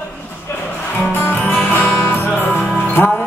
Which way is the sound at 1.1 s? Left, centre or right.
Left.